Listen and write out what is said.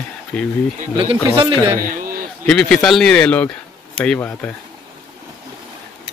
फिर भी लोग क्रॉस लेकिन फिसल नहीं रहे। कर रहे हैं, फिर भी फिसल नहीं रहे लोग, सही बात है।